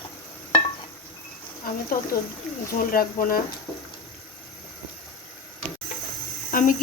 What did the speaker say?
আমি তত ঝোল রাখবো না। আমি।